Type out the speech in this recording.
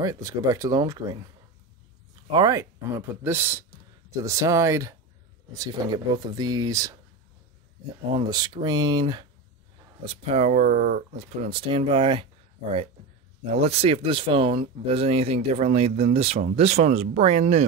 All right, let's go back to the home screen. All right, I'm going to put this to the side. Let's see if I can get both of these on the screen. Let's power, let's put it on standby. All right, now let's see if this phone does anything differently than this phone. This phone is brand new.